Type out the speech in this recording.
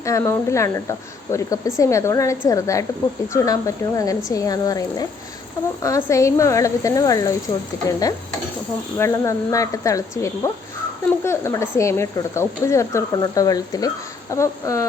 എമൗണ്ടിലാണ് കേട്ടോ. ഒരു കപ്പ് സേമിയ, അതുകൊണ്ടാണ് ചെറുതായിട്ട് പൊട്ടിച്ചിടാൻ പറ്റുമെങ്കിൽ അങ്ങനെ ചെയ്യാമെന്ന് പറയുന്നത്. അപ്പം ആ സെയിം അളവിൽ തന്നെ വെള്ളം ഒഴിച്ച് കൊടുത്തിട്ടുണ്ട്. അപ്പം വെള്ളം നന്നായിട്ട് തിളച്ച് വരുമ്പോൾ നമുക്ക് നമ്മുടെ സേമിയ ഇട്ട് കൊടുക്കാം. ഉപ്പ് ചേർത്ത് കൊടുക്കണം കേട്ടോ വെള്ളത്തിൽ. അപ്പം.